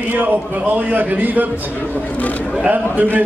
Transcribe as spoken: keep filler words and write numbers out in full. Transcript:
Op al je geliefd hebt. En toen.